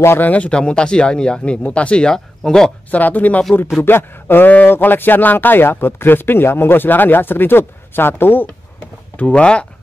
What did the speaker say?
Warnanya sudah mutasi ya ini ya. Nih mutasi ya. Monggo Rp150.000, koleksian langka ya buat grasping ya. Monggo silakan ya, screenshot. 1 2.